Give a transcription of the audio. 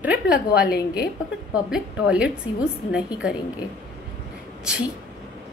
Drip लगवा लेंगे, पर public toilets use नहीं करेंगे। छी।